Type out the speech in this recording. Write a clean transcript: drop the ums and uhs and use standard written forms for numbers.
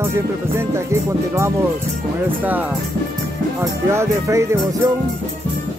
Siempre presente, aquí continuamos con esta actividad de fe y devoción.